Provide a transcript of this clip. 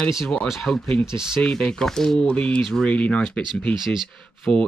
This is what I was hoping to see. They've got all these really nice bits and pieces for